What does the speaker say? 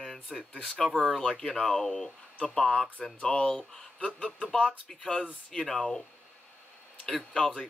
They discover, like, you know, the box, and it's all the box, because, you know, it obviously.